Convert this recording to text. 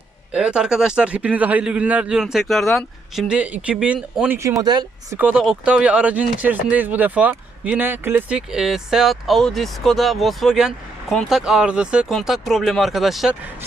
Evet arkadaşlar, hepinize hayırlı günler diliyorum tekrardan. Şimdi 2012 model Skoda Octavia aracının içerisindeyiz bu defa. Yine klasik Seat, Audi, Skoda, Volkswagen kontak arızası, kontak problemi arkadaşlar.